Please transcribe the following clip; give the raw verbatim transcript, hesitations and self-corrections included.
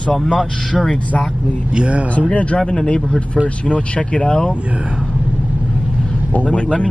So I'm not sure exactly. Yeah. So we're gonna drive in the neighborhood first, you know, check it out. Yeah. Oh my Let me let me.